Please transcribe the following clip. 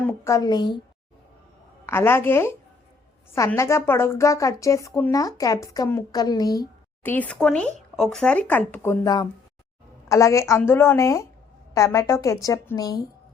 ముక్కల్ని, అలాగే సన్నగా పొడవుగా కట్ చేసుకున్న క్యాప్సికమ్ ముక్కల్ని తీసుకొని ఒకసారి కలుపుకుందాం. అలాగే అందులోనే టమాటో కెచప్ని,